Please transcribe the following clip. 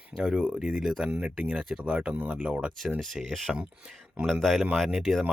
ഒരു രീതിയിൽ തന്നെ ഇട്ടിങ്ങനെ ചെറുതായിട്ടൊന്ന് നല്ല ഉടച്ചതിന് ശേഷം നമ്മളെന്തായാലും മാരിനേറ്റ് ചെയ്ത.